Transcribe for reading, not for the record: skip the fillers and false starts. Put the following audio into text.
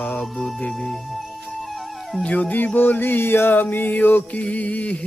দেবে। যদি বলি আমিও কি।